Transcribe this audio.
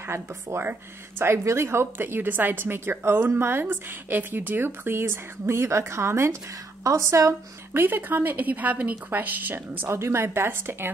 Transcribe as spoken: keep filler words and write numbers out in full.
Had before. So I really hope that you decide to make your own mugs. If you do, please leave a comment. Also, leave a comment if you have any questions. I'll do my best to answer.